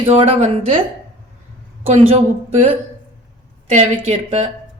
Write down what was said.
இதோட வந்து கொஞ்சம் உப்பு தேவைக்கேற்ப.